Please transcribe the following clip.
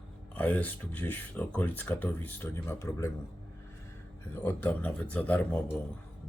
A jest tu gdzieś w okolic Katowic, to nie ma problemu. Oddam nawet za darmo, bo